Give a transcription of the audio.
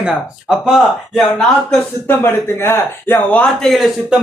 அப்பா, என் நாக்க சுத்தப்படுத்துங்க, என் வார்த்தைகளை சுத்தம்.